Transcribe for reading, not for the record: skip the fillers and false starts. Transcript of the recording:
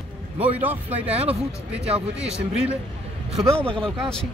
Mooie dag, verleden Hellevoet. Dit jaar voor het eerst in Brielle. Geweldige locatie.